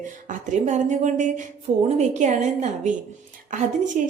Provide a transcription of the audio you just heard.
അത്രയും പറഞ്ഞുകൊണ്ട് ഫോൺ വെക്കുകയാണ് നവീൻ. അതിനുശേഷം.